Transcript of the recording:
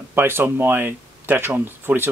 Based on my Datron